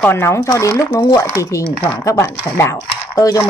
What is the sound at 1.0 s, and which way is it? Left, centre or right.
Speech, left.